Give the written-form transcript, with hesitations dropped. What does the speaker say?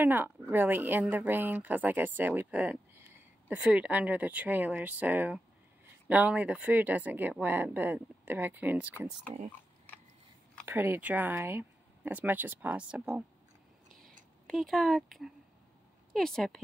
They're not really in the rain because, like I said, we put the food under the trailer, so not only the food doesn't get wet, but the raccoons can stay pretty dry as much as possible. Peacock, you're so